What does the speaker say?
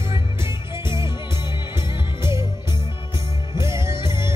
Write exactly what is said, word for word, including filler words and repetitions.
Everything. Yeah. Well,